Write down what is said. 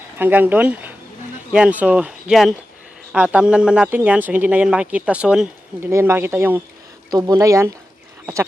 Hanggang doon. Yan, so dyan, tamnan man natin yan. So hindi na yan makikita soon. Hindi na yan makikita yung tubo na yan. At saka